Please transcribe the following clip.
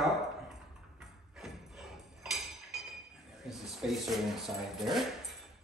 Out. There is a spacer inside there.